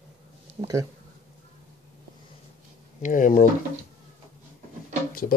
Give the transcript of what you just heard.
Okay. Yeah, Emerald. Say